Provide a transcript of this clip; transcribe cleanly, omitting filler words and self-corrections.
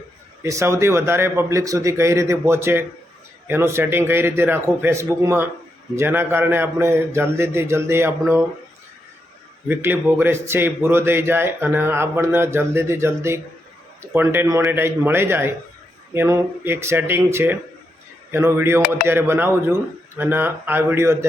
એ સૌથી વધારે પબ્લિક સુધી કઈ રીતે પહોંચે, એનું સેટિંગ કઈ રીતે રાખવું ફેસબુકમાં, જેના કારણે આપણે જલ્દીથી જલ્દી આપણો વીકલી પ્રોગ્રેસ છે એ પૂરો થઈ જાય અને આપણને જલ્દીથી જલ્દી કોન્ટેન્ટ મોનેટાઈઝ મળી જાય, એનું એક સેટિંગ છે. એનો વિડીયો હું અત્યારે બનાવું છું અને આ વિડીયો અત્યારે.